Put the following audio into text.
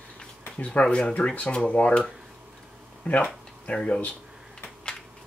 He's probably going to drink some of the water. Yep, there he goes.